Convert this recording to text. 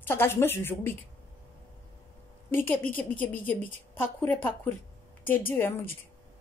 Tsvaga zvimwe zvinhu zvokubika. Bike, bike, bike, bike, bike. Pakure, pakure. Daddy, uyai mudye.